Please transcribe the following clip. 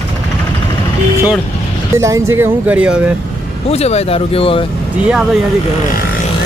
છોડ. લાઈન છે કે શું કરીએ હવે? શું છે ભાઈ, તારું કેવું હવે? જઈએ આપણે અહીંયાથી ઘરે.